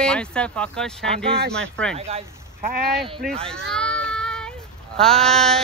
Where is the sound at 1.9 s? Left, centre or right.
Right.